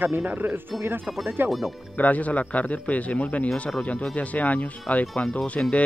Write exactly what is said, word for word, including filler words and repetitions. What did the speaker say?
Caminar, subir hasta por allá o no. Gracias a la Carder, pues hemos venido desarrollando desde hace años, adecuando senderos.